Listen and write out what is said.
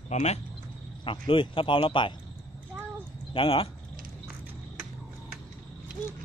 พร้อมไหม อ่ะลุยถ้าพร้อมแล้วไป ยังเหรอ?